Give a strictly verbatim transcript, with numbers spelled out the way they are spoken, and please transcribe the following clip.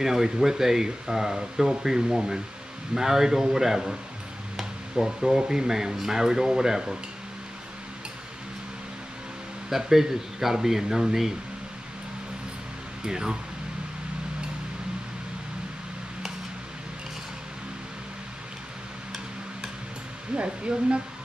You know, he's with a uh, Philippine woman, married or whatever, or a Philippine man, married or whatever. That business has got to be in their name. You know? Yeah, if you're not.